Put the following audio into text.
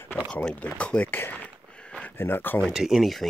Not calling to the click, and not calling to anything.